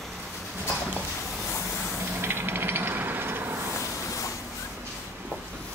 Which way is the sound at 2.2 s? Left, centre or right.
Right.